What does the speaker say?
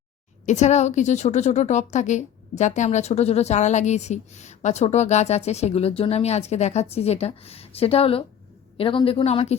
এছাড়াও কিছু ছোট ছোট টব থাকে যাতে আমরা ছোট ছোট চারা লাগিয়েছি বা ছোট গাছ আছে, সেগুলোর জন্য আমি আজকে দেখাচ্ছি যেটা, সেটা হলো এরকম দেখুন আমার কিছু।